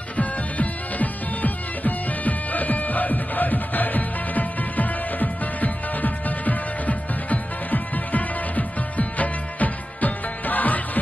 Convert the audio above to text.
(no speech)